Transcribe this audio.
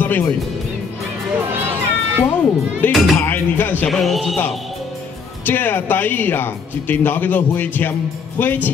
啥物货？哇哦！令牌，你看小朋友都知道。这个啊，台语啊，是顶头叫做火签。火签。